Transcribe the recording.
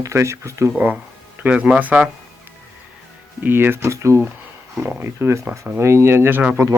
Tutaj się po prostu, o, tu jest masa i jest po prostu, no i tu jest masa. No i nie trzeba podłączać.